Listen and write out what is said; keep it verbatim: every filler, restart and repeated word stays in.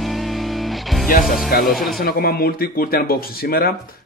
Γεια σας, καλώς ήρθατε σε ένα ακόμα Multi-Culti Unboxing. Σήμερα.